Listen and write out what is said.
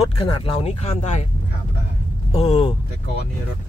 รถขนาดเรานี่ข้ามได้ ข้ามได้ เออ แต่ก่อนนี่รถ